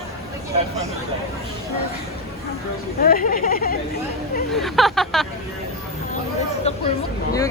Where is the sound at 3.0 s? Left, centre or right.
Left.